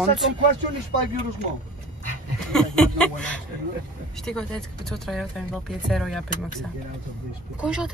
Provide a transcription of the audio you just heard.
Second question is €5 more. Viņš tikko teica, ka pēc otrā jautājuma vēl 5 eiro jāpiemaksā. Ko viņš?